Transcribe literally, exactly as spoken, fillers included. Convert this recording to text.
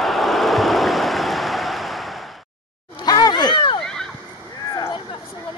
Have it!